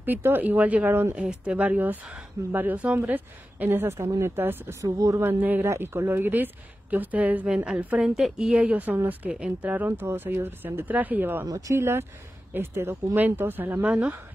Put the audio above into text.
Repito, igual llegaron varios hombres en esas camionetas Suburban negra y color gris que ustedes ven al frente, y ellos son los que entraron. Todos ellos vestían de traje, llevaban mochilas, documentos a la mano.